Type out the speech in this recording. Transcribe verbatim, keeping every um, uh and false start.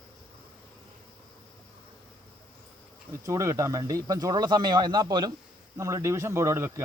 ചൂട് കിട്ടാൻ വേണ്ടി. ഇപ്പം ചൂടുള്ള സമയമാണ്, എന്നാൽ പോലും നമ്മൾ ഡിവിഷൻ ബോർഡോട് വെക്കുക.